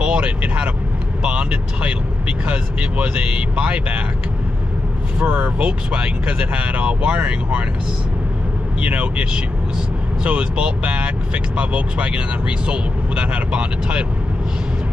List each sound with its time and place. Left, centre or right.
0.0 s speech: right
5.2 s speech: right
5.6 s speech: right
8.8 s speech: right